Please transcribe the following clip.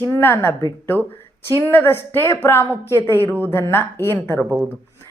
ಚಿನ್ನನ ಬಿಟ್ಟು ಚಿನ್ನದಷ್ಟೇ ಪ್ರಾಮುಖ್ಯತೆ ಇರುವುದನ್ನು ಏನು ತರಬಹುದು?